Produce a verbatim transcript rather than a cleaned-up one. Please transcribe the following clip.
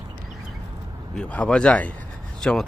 ভাবা যায়, চমৎকার।